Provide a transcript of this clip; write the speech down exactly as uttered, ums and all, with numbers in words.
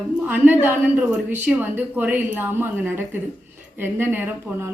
அன்னதானன்ற ஒரு விஷயம் வந்து குறை இல்லாமல் அங்கே நடக்குது. எந்த நேரம் போனாலும்.